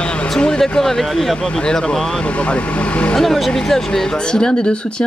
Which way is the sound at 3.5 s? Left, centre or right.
Centre.